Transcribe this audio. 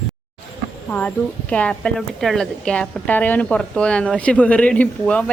അത് ക്യാപ്പെല്ലാം ഇട്ടിട്ടുള്ളത്. ക്യാപ്പിട്ടറിയവന് പുറത്ത് പോകുന്നതാണ്, പക്ഷെ വേറെ എവിടെയും പോകാൻ.